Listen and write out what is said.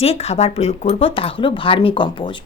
যে খাবার প্রয়োগ করব তা হলো ভার্মি কম্পোস্ট।